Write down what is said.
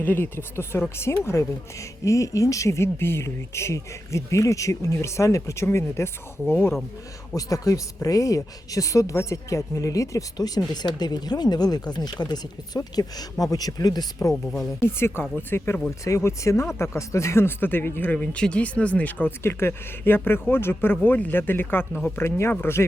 Мл 147 гривень. І інший відбілюючий універсальний, причому він йде з хлором. Ось такий в спреї 625 мл, 179 гривень, невелика знижка 10%, мабуть, щоб люди спробували. І цікаво, цей перволь, це його ціна така 199 гривень, чи дійсно знижка? От скільки я приходжу, перволь для делікатного прання в рожевій.